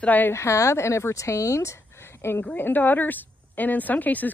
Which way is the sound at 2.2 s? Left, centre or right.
Left.